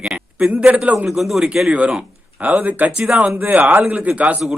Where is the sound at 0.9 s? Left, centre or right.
Centre.